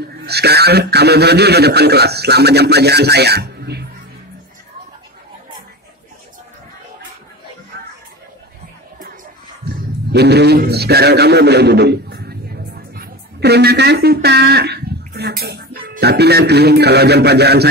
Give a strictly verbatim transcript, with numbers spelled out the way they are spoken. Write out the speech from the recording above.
Sekarang kamu berdiri di depan kelas selama jam pelajaran saya. Indri, sekarang kamu boleh duduk. Terima kasih, Pak. Tapi nanti kalau jam pelajaran saya